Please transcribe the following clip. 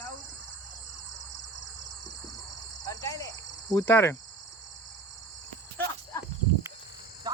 ઉતારે.